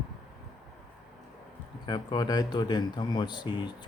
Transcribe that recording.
นะครับก็ได้ตัวเด่นทั้งหมด4